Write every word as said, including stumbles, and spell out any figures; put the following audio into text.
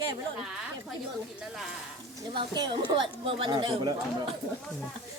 ก้ไปโลดแก้ไปโลด กินแล้วล่ะ เดี๋ยวเอาแก้เมื่อวันเมื่อวันเดิม อ่าส่งไปแล้วส่งไปแล้ว